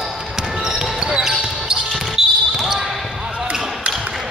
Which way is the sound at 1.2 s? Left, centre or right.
Centre.